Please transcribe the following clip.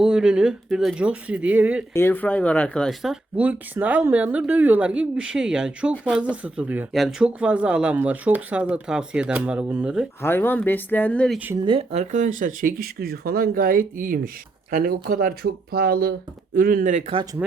Bu ürünü bir de Josri diye bir airfry var arkadaşlar. Bu ikisini almayanları dövüyorlar gibi bir şey yani. Çok fazla satılıyor. Yani çok fazla alan var. Çok fazla tavsiye eden var bunları. Hayvan besleyenler için de arkadaşlar çekiş gücü falan gayet iyiymiş. Hani o kadar çok pahalı ürünlere kaçma.